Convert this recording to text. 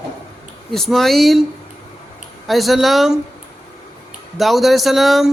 ইসমাইল আলাইহিস সালাম, দাউদ আলাইহিস সালাম।